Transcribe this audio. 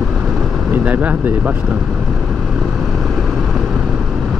E deve arder bastante.